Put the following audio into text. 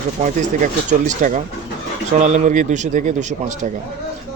135 থেকে 140 টাকা। সোনালী মুরগি 200 থেকে 205 টাকা।